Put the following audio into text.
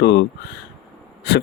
To.